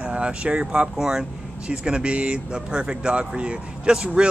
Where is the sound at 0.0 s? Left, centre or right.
Right.